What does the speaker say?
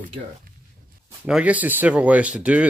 We go. Now I guess there's several ways to do